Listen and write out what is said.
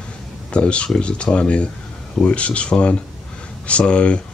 Those screws are tiny, it works just fine. So.